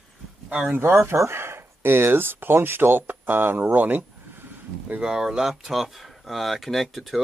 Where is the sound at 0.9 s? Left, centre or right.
Right.